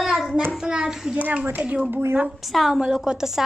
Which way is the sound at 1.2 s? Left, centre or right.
Right.